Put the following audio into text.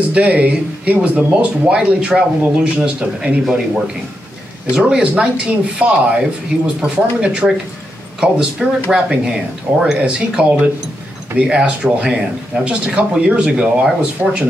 Day, he was the most widely traveled illusionist of anybody working. As early as 1905, he was performing a trick called the spirit wrapping hand, or as he called it, the astral hand. Now, just a couple years ago, I was fortunate.